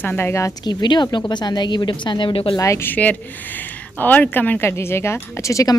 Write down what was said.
पसंद आएगा। आज की वीडियो आप लोगों को पसंद आएगी। वीडियो पसंद आए, वीडियो को लाइक, शेयर और कमेंट कर दीजिएगा। अच्छे अच्छे कमेंट।